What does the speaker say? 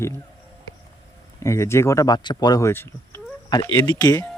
এই যে কটা বাচ্চা পরে হয়েছিল। আর এদিকে।